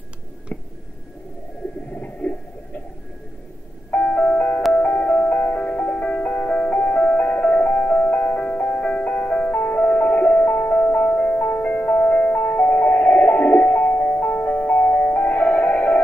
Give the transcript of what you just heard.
(no speech)